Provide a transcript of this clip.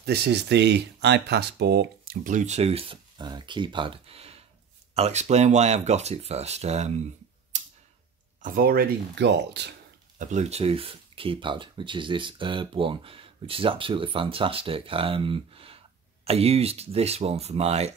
This is the iPazzPort Bluetooth keypad. I'll explain why I've got it first. I've already got a Bluetooth keypad, which is this Herb one, which is absolutely fantastic. I used this one for my